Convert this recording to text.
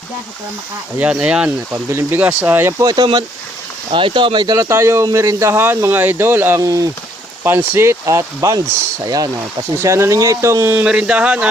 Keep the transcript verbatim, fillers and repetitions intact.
Ayan, ayan, pambiling bigas. Ah, ayan po, ito, man, ah, ito, may dala tayo merindahan, mga idol, ang pansit at buns. Ayan, oh, pasensya na ninyo itong merindahan.